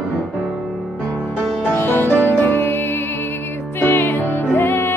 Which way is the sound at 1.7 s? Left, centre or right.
Left.